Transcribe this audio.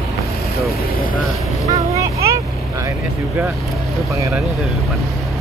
Tuh, nah, ANS. ANS juga. Itu pangerannya ada di depan.